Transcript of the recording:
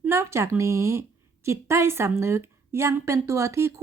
นอกจากนี้ จิตใต้สำนึกยังเป็นตัวที่